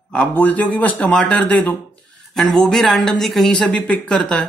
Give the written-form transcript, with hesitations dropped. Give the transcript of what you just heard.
आप बोलते हो कि बस टमाटर दे दो, एंड वो भी रैंडमली कहीं से भी पिक करता है।